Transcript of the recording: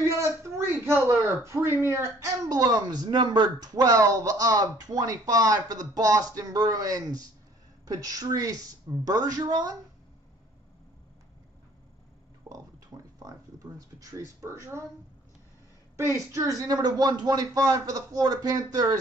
We got a three-color Premier Emblems, number 12 of 25 for the Boston Bruins, Patrice Bergeron. 12 of 25 for the Bruins, Patrice Bergeron. Base jersey number to 125 for the Florida Panthers,